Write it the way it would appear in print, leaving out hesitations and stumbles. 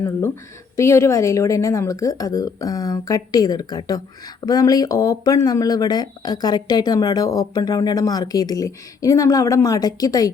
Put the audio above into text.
ഉള്ളൂ. അപ്പോൾ ഈ ഒരു വരയിലൂടെ തന്നെ നമ്മൾക്ക് അത് കട്ട് ചെയ്തെടുക്കാം കേട്ടോ. അപ്പോൾ നമ്മൾ ഈ ഓപ്പൺ നമ്മളിവിടെ കറക്റ്റായിട്ട് നമ്മളവിടെ ഓപ്പൺ റൗണ്ട് അവിടെ മാർക്ക് ചെയ്തില്ലേ, ഇനി നമ്മളവിടെ മടക്കി.